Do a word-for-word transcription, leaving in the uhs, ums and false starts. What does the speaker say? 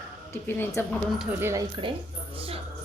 Tiffin यांचा भरून ठेवलेला इकडे.